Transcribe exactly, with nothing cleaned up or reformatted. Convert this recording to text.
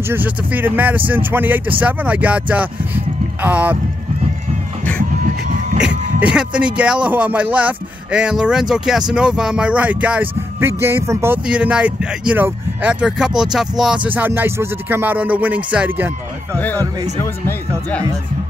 Rangers just defeated Madison twenty-eight to seven. I got uh, uh, Anthony Gallo on my left and Lorenzo Casanova on my right. Guys, big game from both of you tonight. Uh, you know, after a couple of tough losses, how nice was it to come out on the winning side again? Oh, it felt, it felt amazing. It was amazing. It felt yeah, amazing.